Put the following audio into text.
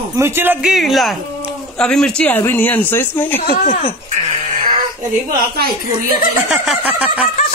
मिर्ची लग गई ला, अभी मिर्ची है भी नहीं अंश इसमें। अरे बड़ा का छोरी है।